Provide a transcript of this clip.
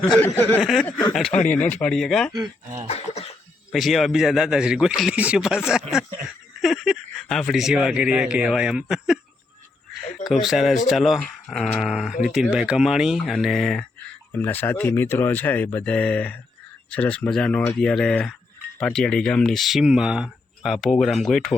અઠવાડિયે ને અઠવાડિયે કા? પછી એવા બીજા દાતાશ્રી કોઈ લઈશું પાછા, આપણી સેવા કરીએ કે એવા એમ. ખૂબ સરસ. ચાલો, નીતિનભાઈ કમાણી અને એમના સાથી મિત્રો છે એ બધે સરસ મજાનો અત્યારે પાટિયાળી ગામની સીમમાં આ પ્રોગ્રામ ગોઠવો.